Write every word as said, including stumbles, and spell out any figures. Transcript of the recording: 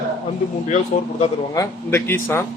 வந்து மூணு ரியால் சோறு கொடுத்தா தருவாங்க. இந்த கீஸ் தான்.